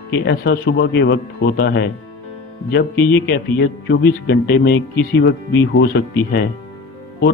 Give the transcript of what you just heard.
कि ऐसा सुबह के वक्त होता है, जबकि ये कैफियत 24 घंटे में किसी वक्त भी हो सकती है। और।